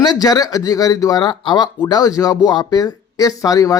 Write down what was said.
અને જ્યારે અધિકારી દ્વારા આવા ઉડાવ જવાબો આપે એ સારી વાત.